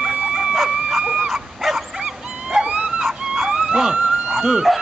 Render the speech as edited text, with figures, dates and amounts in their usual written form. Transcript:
3, 2.